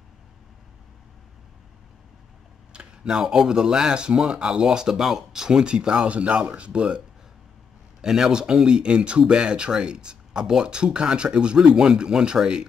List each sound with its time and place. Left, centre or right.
2.7 s speech: right
8.0 s speech: centre